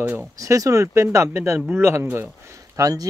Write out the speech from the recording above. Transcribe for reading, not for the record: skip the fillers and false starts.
거예요. 새순을 뺀다 안 뺀다는 물로 하는 거예요. 단지.